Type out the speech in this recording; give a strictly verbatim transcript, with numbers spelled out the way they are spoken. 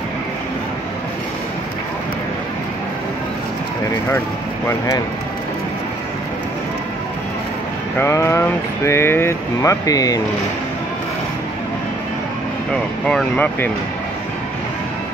Very hard, one hand. Comes with muffin. Oh, corn muffin.